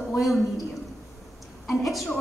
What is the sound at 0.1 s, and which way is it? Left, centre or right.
Speech, centre.